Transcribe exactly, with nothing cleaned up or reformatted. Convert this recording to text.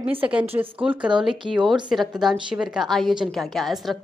Secondary school Karauli की ओर से रक्तदान शिविर का आयोजन किया गया। इस रक्त